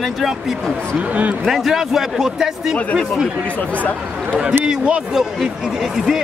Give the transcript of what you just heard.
Nigerian people. Nigerians were protesting peacefully. Police officer? Is it?